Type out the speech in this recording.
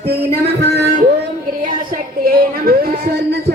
நமஹ. ஓம் கிரியாசக்தியே நம. ஓம் ஸ்வர்ண.